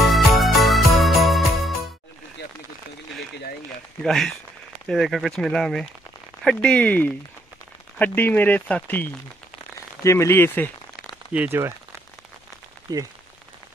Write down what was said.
अपने कुत्तों के लिए लेके जाएंगे। गाइस ये देखो कुछ मिला हमें, हड्डी, हड्डी मेरे साथी, ये मिली इसे, ये जो है ये।